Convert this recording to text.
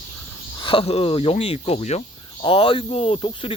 하허, 용이 있고, 그죠? 아이고, 독수리.